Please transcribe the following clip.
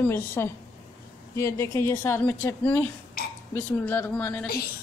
मिर्च है, ये देखें, ये साथ में चटनी। बिस्मिल्लाहिर्रहमानिर्रहीम।